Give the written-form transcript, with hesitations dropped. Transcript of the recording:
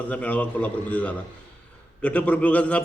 मेळावा कोल्हापूरमध्ये झाला. गटप्रमुखांना.